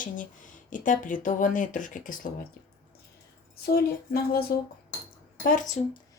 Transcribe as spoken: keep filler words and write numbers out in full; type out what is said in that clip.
І теплі, то вони трошки кислуваті. Солі на глазок, перцю.